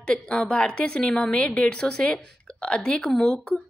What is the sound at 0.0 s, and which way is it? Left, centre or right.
A woman's voice, left.